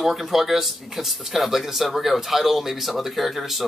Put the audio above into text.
Work in progress. It's kind of blank this side. We're going to have a title, maybe some other characters. So.